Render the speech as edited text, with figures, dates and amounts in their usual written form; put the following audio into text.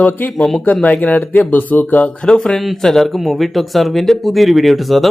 Mammukka നായകനായെത്തിയ bazooka. Hello friends, എല്ലാവർക്കും movie talks ആർമിന്റെ പുതിയൊരു video സ്വാഗതം.